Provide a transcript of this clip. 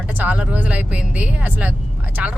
చాలా రోజులు అయిపోయింది. అసలు చాలా.